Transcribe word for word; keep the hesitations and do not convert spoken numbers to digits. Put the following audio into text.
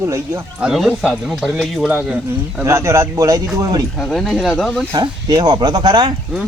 લઈ ગયો. હવે સાધનમાં ભરી લઈ ગયું લાગે. રાતે રાત બોલાવી દીધું હોય વળી. ઠગડી નહીં લાગતો પણ. હા, તે હોભળો તો ખરા. હમ.